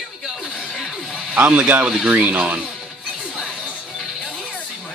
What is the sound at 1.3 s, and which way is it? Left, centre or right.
A man's voice, right.